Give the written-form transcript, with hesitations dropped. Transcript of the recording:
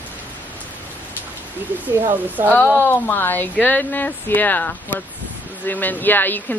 You can see how the sidewalk. Oh my goodness, yeah. Let's zoom in. Yeah, you can